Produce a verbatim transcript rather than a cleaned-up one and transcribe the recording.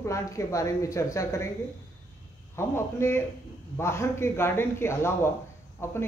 Plant के बारे में चर्चा करेंगे। हम अपने बाहर के गार्डन के अलावा अपने।